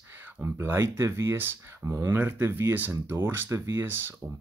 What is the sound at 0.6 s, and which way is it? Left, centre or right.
Speech, right.